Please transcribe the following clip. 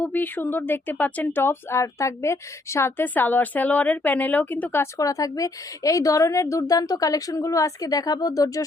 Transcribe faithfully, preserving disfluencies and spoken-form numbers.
খুবই সুন্দর দেখতে পাচ্ছেন টপস, আর থাকবে সাথে সালোয়ার, সালোয়ারের প্যানেলেও কিন্তু কাজ করা থাকবে। এই ধরনের দুর্দান্ত কালেকশনগুলো আজকে দেখাবো, ধৈর্য।